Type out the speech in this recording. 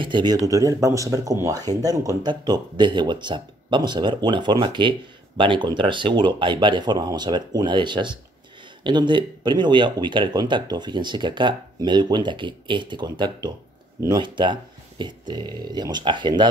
Este video tutorial vamos a ver cómo agendar un contacto desde WhatsApp. Vamos a ver una forma que van a encontrar seguro, hay varias formas, vamos a ver una de ellas, en donde primero voy a ubicar el contacto. Fíjense que acá me doy cuenta que este contacto no está, digamos, agendado.